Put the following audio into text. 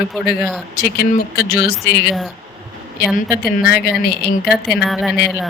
పొడిగా, చికెన్ ముక్క జ్యూసీగా, ఎంత తిన్నా కానీ ఇంకా తినాలనేలా.